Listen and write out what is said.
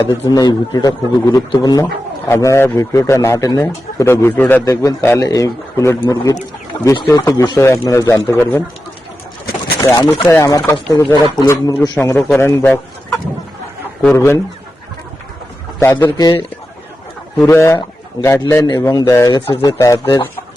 তাদের জন্য এই ভিডিওটা খুবই গুরুত্বপূর্ণ। আপনারা ভিডিওটা না টেনে পুরো ভিডিওটা দেখবেন, তাহলে এই পুলেট মুরগির বিস্তারিত বিষয়ে আপনারা জানতে পারবেন। তাই আমি চাই আমার কাছ থেকে যারা পুলেট মুরগি সংগ্রহ করেন বা করবেন, তাদেরকে পুরো গাইডলাইন এবং দেখা গেছে যে তাদের